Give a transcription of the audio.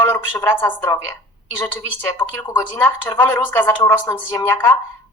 Kolor przywraca zdrowie. I rzeczywiście, po kilku godzinach czerwony rózga zaczął rosnąć z ziemniaka.